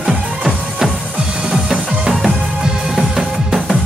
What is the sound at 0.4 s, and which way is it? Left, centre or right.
Music, centre.